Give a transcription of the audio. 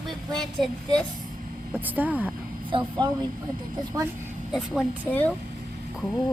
We planted this. What's that? So far we planted this one, this one too. Cool.